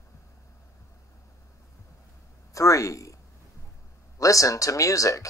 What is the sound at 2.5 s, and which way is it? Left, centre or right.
Speech, left.